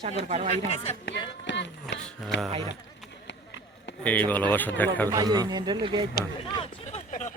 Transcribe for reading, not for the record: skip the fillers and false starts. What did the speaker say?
এই ভালোবাসা দেখার জন্য।